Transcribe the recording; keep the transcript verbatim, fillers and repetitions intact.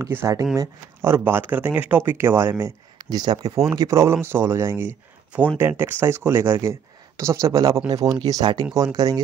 की सेटिंग में और बात करते हैं इस टॉपिक के बारे में, जिससे आपके फ़ोन की प्रॉब्लम सॉल्व हो जाएंगी, phone ten text size को लेकर के। तो सबसे पहले आप अपने फ़ोन की सेटिंग को ऑन करेंगे।